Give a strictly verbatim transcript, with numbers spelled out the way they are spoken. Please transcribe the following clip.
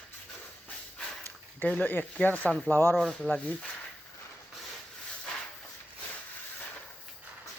এটা হইলো এক কেয়ার সানফ্লাওয়ার লাগি।